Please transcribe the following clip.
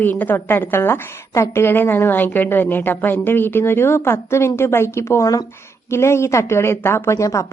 വീടിന്റെ തൊട്ടടുത്തുള്ള തട്ടുകടയിൽ നിന്നാണ് വാങ്ങിക്കൊണ്ട് വരുന്നത് കേട്ടോ. അപ്പോൾ എന്റെ വീട്ടിൽ നിന്നൊരു 10 മിനിറ്റ് ബൈക്കിൽ പോകണമെങ്കിൽ ഈ തട്ടുകട എത്താം. അപ്പോൾ ഞാൻ പപ്പ